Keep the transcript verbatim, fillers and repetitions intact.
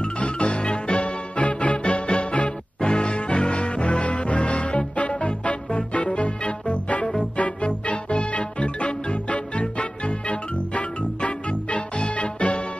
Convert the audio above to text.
(no speech)